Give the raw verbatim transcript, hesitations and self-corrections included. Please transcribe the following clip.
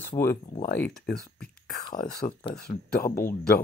With light is because of this double double.